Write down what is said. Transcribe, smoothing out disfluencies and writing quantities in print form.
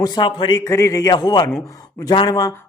મુસાફરી કરી રહ્યા હોવાનું જાણવા.